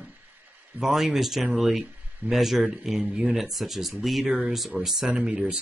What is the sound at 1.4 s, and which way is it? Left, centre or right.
Speech, centre.